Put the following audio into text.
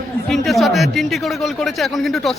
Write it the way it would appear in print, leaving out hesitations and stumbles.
তিনটে শটে তিনটি করে গোল করেছে। এখন কিন্তু টস।